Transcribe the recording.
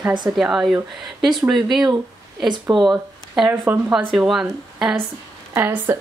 Cassidy Audio. This review is for Airfone Posi 1 SS.